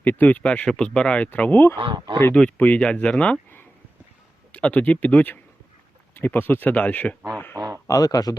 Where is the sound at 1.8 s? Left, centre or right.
Right.